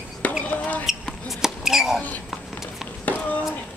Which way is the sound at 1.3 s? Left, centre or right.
Centre.